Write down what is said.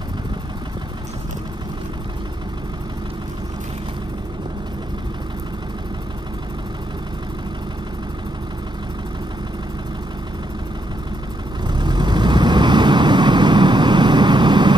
(no speech)